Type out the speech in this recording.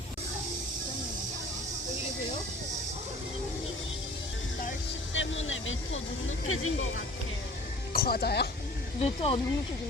어디 계세요? 날씨 때문에 매터 눅눅해진 것 같아요. 과자야? 매터 눅눅해진.